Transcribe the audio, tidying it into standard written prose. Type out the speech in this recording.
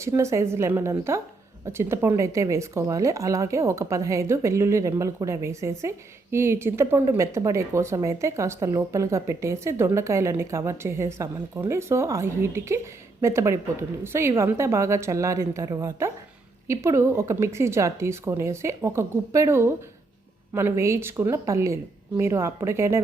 చిన్న size lemon అంతా చింతపండు అయితే వేసుకోవాలి. అలాగే ఒక 15 వెల్లుల్లి రెమ్మలు కూడా వేసేసి ఈ చింతపండు మెత్తబడే కోసం అయితే కాస్త లోపలగా పెట్టేసి దొండకాయలన్నీ కవర్ చేసేసామనుకోండి, సో ఆ హీట్కి మెత్తబడిపోతుంది. సో ఇవంతా బాగా చల్లారిన తర్వాత ఇప్పుడు ఒక మిక్సీ జార్ తీసుకొనేసి ఒక గుప్పెడు మనం వేయించుకున్న పల్లీలు, మీరు అప్పటికైనా.